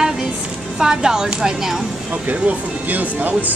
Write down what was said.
Have is $5 right now. Okay, well, for beginners, I would